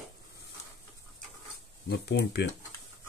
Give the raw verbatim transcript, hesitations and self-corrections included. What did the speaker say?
На помпе.